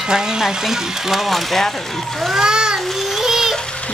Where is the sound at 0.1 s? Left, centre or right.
Centre.